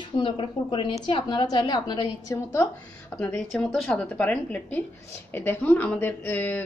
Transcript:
সুন্দর করে ফুল করে নিয়েছি। আপনারা চাইলে আপনাদের ইচ্ছে মতো সাজাতে পারেন প্লেটটি। এই দেখুন আমাদের।